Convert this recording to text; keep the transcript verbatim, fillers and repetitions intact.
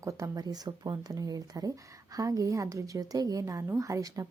ಕೊತ್ತಂಬರಿ ಸೊಪ್ಪು ಅಂತಲೂ ಹೇಳ್ತಾರೆ. ಹಾಗೆ ಅದ್ರ ಜೊತೆಗೆ ನಾನು ಅರಿಶಿನ.